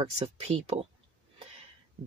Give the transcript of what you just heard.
Of people.